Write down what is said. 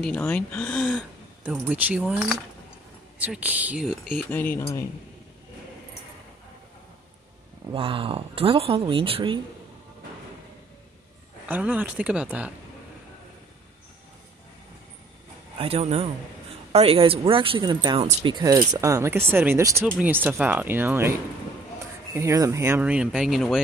The witchy one. These are cute. $8.99. Wow. Do I have a Halloween tree? I don't know. I have to think about that. I don't know. All right, you guys, we're actually going to bounce because, like I said, I mean, they're still bringing stuff out, you know? Like, you can hear them hammering and banging away.